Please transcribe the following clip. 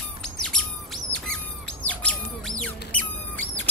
வண்டி வண்டி வருதான்னு பாருங்க.